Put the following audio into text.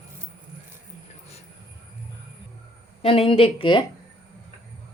ನಾನು ಇಂದೆಕ್.